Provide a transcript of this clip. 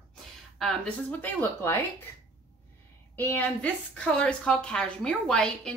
This is what they look like. And this color is called Cashmere White. And